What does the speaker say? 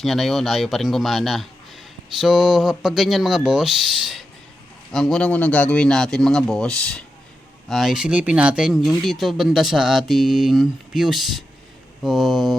Niya na yon, ayaw pa rin gumana. So pag ganyan mga boss, ang unang-unang gagawin natin mga boss ay silipin natin yung dito banda sa ating fuse o.